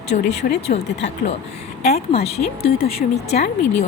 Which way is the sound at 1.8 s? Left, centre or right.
Left.